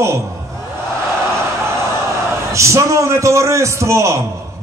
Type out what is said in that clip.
Шановне товариство!